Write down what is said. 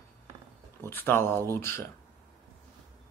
Вот стало лучше.